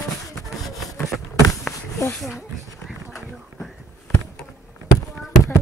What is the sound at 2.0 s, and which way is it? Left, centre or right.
Speech, left.